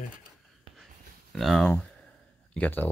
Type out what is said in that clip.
Now you got the